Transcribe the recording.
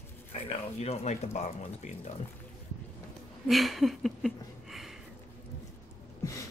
I know, you don't like the bottom ones being done.